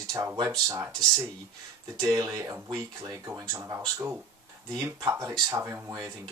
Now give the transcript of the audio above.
Our website to see the daily and weekly goings on of our school. The impact that it's having with